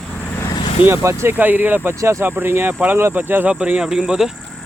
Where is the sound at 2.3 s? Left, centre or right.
Right.